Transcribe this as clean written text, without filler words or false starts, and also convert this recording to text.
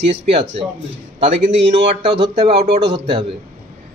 CSP আছে, তাদের কিন্তু ইনওয়ার্ডটাও ধরতে হবে, আউটওয়ার্ডও ধরতে হবে।